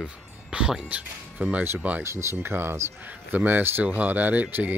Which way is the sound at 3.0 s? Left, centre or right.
Right.